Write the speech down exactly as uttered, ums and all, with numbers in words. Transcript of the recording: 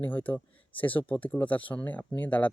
হয়তো সেসব প্রতিকূলতার সামনে আপনি দাঁড়াতে।